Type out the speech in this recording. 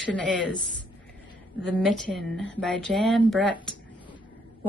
Is The Mitten by Jan Brett.